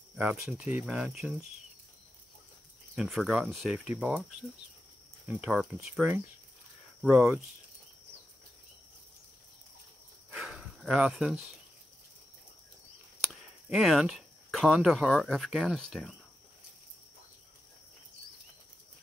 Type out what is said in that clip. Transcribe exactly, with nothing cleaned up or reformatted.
Absentee mansions in forgotten safety boxes in Tarpon Springs, Rhodes, Athens, and Kandahar, Afghanistan.